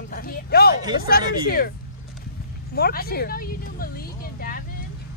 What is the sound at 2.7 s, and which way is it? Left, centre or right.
A woman's voice, left.